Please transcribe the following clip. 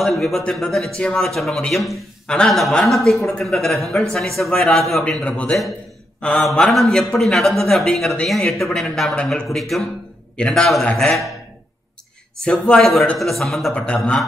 விபத்துன்றதை நிச்சயமாக சொல்ல முடியும். ஆனா அந்த மரணத்தை கொடுக்கின்ற கிரகங்கள் சனி, செவ்வாய், ராகு அப்படின்ற போது மரணம் எப்படி நடந்தது அப்படிங்கிறதையும் 8, 12ஆம் இடங்கள் குறிக்கும். இரண்டாவதாக செவ்வாய் ஒரு இடத்துல சம்பந்தப்பட்டார்னா